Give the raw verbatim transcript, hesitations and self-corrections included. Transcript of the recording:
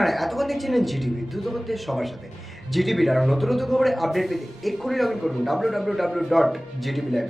এতক্ষণ দেখছিলেন জিটিভি, দ্রুত করতে সবার সাথে। জিটিভির আরও নতুন নতুন খবরে আপডেট পেতে এক্ষুনি লগ ইন করুন W W W dot Zee T V live.